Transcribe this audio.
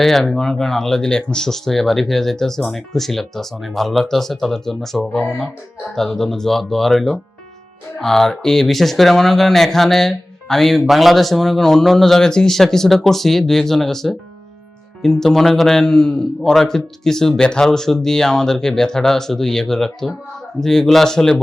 আমি মনে করেন আল্লাহ দিলে এখন সুস্থ হয়ে বাড়ি ফিরে যাইতেছে, অনেক খুশি লাগতেছে, অনেক ভালো লাগতেছে। তাদের জন্য শুভকামনা, তাদের জন্য দোয়া রইল। আর এই বিশেষ করে মনে করেন এখানে আমি বাংলাদেশে মনে করেন অন্য অন্য জায়গায় চিকিৎসা কিছুটা করছি দুই একজনের কাছে, কিন্তু মনে করেন ওরা কিছু ব্যথার ওষুধ দিয়ে আমাদেরকে ব্যথাটা শুধু ইয়ে করে রাখতো, কিন্তু এগুলো আসলে।